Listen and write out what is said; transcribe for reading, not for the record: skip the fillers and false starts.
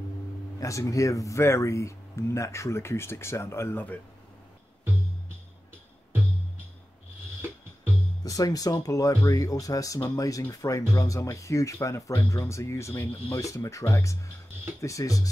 As you can hear, very natural acoustic sound. I love it. The same sample library also has some amazing frame drums. I'm a huge fan of frame drums. I use them in most of my tracks. This is